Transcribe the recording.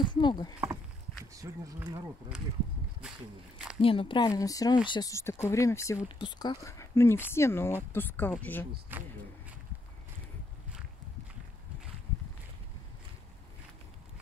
Много. Так сегодня же народ разъехался, воскресенье. Не, ну правильно, но все равно сейчас уж такое время, все в отпусках. Ну не все, но отпуска уже. Большинство, да.